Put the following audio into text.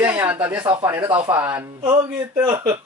Yang tadinya Taufan, ya udah Taufan. Oh gitu.